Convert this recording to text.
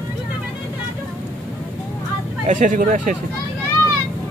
ऐसे ऐसे करो, ऐसे ऐसे।